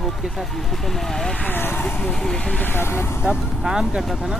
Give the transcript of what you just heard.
Hope के साथ YouTube पे मैं आया था और जिस मोटिवेशन के साथ मैं तब काम करता था ना।